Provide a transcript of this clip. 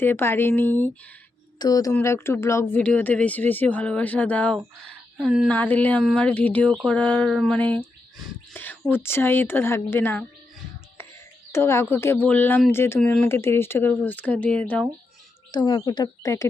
পারিনি। তো তোমরা একটু ব্লগ ভিডিওতে বেশি বেশি ভালোবাসা দাও, না দিলে আমার ভিডিও করার মানে উৎসাহিত থাকবে না। তো কাকুকে বললাম যে তুমি আমাকে 30 টাকার ফুচকা দিয়ে দাও। তো কাকুটা প্যাকেট।